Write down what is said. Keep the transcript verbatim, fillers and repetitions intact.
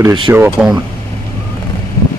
It'll show up on.